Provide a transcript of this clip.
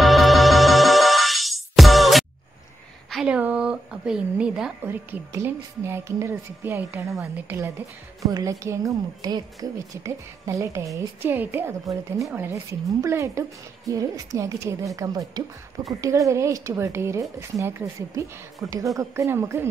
Hello, അപ്പോൾ ഇന്നിതാ ഒരു കിഡിലൻ സ്നാക്കിന്റെ റെസിപ്പി ആയിട്ടാണ് വന്നിട്ടുള്ളത്. ഉരുളക്കിഴങ്ങും മുട്ടയൊക്കെ വെച്ചിട്ട് നല്ല ടേസ്റ്റി ആയിട്ട് അതുപോലെ തന്നെ വളരെ സിമ്പിളായിട്ടും ഈ ഒരു സ്നാക്ക് ചെയ്തെടുക്കാൻ പറ്റും. അപ്പോൾ കുട്ടികൾ വരെ ഇഷ്ടപ്പെട്ടു ഈ ഒരു സ്നാക്ക് റെസിപ്പി. കുട്ടികൾക്കൊക്കെ നമുക്ക്